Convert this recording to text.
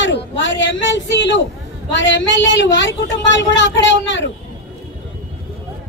వారి ఎమ్మెల్సీలు, వారి ఎమ్మెల్యేలు, వారి కుటుంబాలు కూడా అక్కడే ఉన్నారు.